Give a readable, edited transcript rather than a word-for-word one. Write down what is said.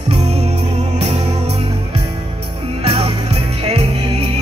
Spoon, mouth the cake.